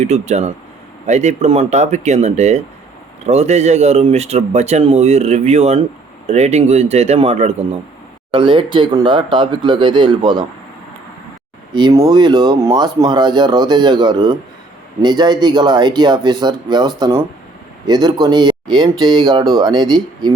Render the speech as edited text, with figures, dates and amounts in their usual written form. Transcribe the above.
YouTube channel. అయితే ఇప్పుడు మన టాపిక్ ఏంటంటే రవితేజ గారు mister Bachchan movie review and rating గురించి అయితే మాట్లాడుకుందాం. లేట్ చేయకుండా టాపిక్లోకి అయితే వెళ్ళిపోదాం. ఈ మూవీలో మాస్ మహారాజా రవితేజ గారు నిజాయితీ గల IT officer వ్యవస్థను ఎదుర్కొని ఏం చేయగలడు అనేది ఈ.